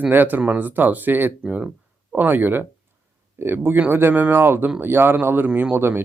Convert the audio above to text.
De yatırmanızı tavsiye etmiyorum. Ona göre bugün ödememi aldım. Yarın alır mıyım o da meçhul.